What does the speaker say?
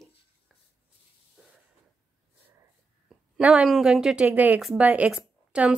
Now I am going to take the x by x terms.